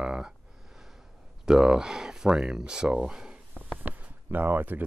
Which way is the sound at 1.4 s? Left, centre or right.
Centre.